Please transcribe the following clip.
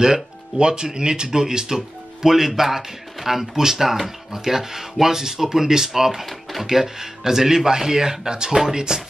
What you need to do is to pull it back and push down. Okay, once it's open this up, okay, there's a lever here that hold it.